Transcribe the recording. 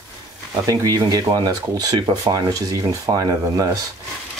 I think we even get one that's called super fine, which is even finer than this.